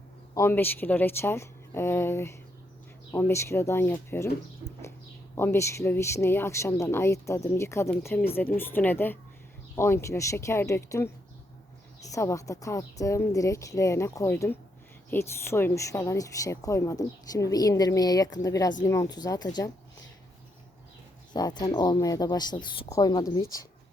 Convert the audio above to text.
15 kilo reçel. 15 kilodan yapıyorum. 15 kilo vişneyi akşamdan ayıtladım, yıkadım, temizledim. Üstüne de 10 kilo şeker döktüm. Sabah da kalktım, direkt leğene koydum. Hiç suymuş falan hiçbir şey koymadım. Şimdi bir indirmeye yakında biraz limon tuzu atacağım. Zaten olmaya da başladı. Su koymadım hiç.